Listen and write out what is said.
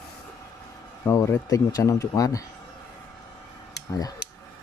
Power rating 150W này.